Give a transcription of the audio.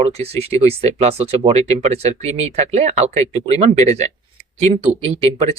অরুচি সৃষ্টি হয়েছে, প্লাস হচ্ছে বডি টেম্পারেচার কৃমি থাকলে হালকা একটু পরিমাণ বেড়ে যায়। কিন্তু এই টেম্পারেচার